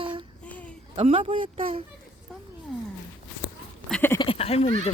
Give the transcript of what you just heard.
엄마 보였다. 할머니도.